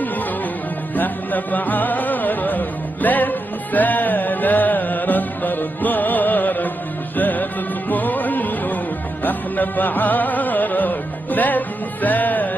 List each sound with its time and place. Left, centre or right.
0.9 s music: left